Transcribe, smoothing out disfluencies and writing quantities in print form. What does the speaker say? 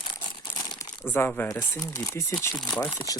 За вересень 2024.